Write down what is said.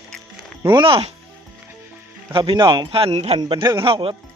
หนูเนาะ ครับพี่น้องพันบันเทิงเฮาครับ